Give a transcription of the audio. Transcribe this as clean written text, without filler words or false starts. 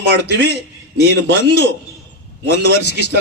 ಮಾಡ್ತೀವಿ, ನೀನು ಬಂದು ಒಂದು ವರ್ಷಕ್ಕಿಷ್ಟ.